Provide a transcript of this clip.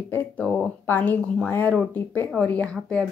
पे, तो पानी घुमाया रोटी पे और यहाँ पे।